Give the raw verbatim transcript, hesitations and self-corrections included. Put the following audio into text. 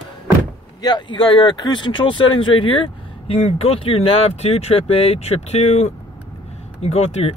Yeah, you got your cruise control settings right here. You can go through your nav two, trip A, trip two. You can go through your